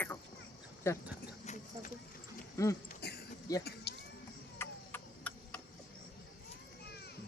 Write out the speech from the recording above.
चल, चल, चल. ये.